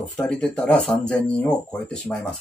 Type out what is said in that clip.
2人出たら3000人を超えてしまいます。